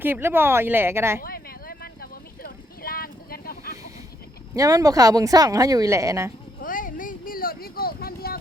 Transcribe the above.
คลิปหรือบ่อีแหล่ก็ได้ โอ้ยแม่เอ้ยมันกับบ่มีรถมีล่างคือกันกับเฮา ยังมันบ่ข่าวเบิ่งซ่องเฮาอยู่อีแหล่นะ เฮ้ยมีรถวิโก้คันเดียว